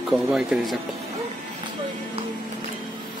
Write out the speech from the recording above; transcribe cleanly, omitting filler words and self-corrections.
Ko bai kwrwijak.